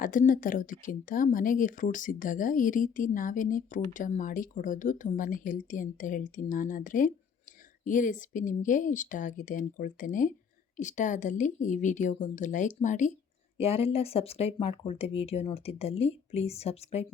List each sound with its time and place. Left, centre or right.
0.0 s speech: left